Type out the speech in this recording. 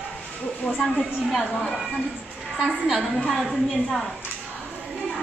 我上课几秒钟啊？上去3、4秒钟就换了正面照了。